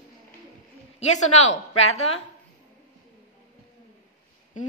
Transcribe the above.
Yes or no? Rather?